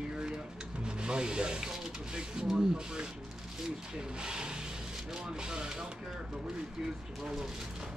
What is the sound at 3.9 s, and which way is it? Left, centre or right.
Speech, centre.